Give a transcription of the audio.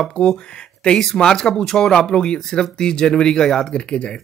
आपको 23 मार्च का पूछा और आप लोग सिर्फ 30 जनवरी का याद करके जाएं।